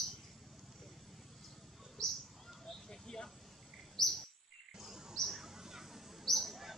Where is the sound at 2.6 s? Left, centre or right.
Left.